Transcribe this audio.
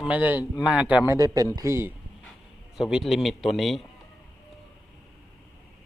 ไม่ได้น่าจะไม่ได้เป็นที่ สวิตช์ limit ตัวนี้